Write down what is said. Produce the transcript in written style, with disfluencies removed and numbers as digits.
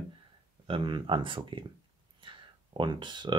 anzugeben. Und